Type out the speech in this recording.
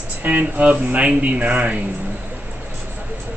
10 of 99.